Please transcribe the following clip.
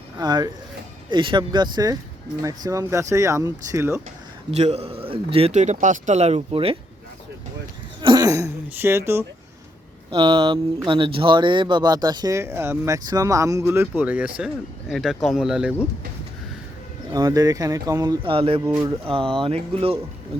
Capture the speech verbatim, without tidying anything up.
আর এইসব গাছে ম্যাক্সিমাম গাছেই আম ছিল, যেহেতু এটা পাঁচতলার উপরে সেহেতু মানে ঝড়ে বা বাতাসে ম্যাক্সিমাম আমগুলোই পড়ে গেছে। এটা কমলা লেবু, আমাদের এখানে কমলা লেবুর অনেকগুলো।